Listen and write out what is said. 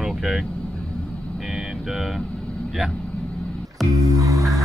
Okay. And yeah.